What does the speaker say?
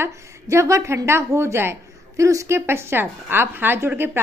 जब वह ठंडा हो जाए फिर उसके पश्चात आप हाथ जोड़ के।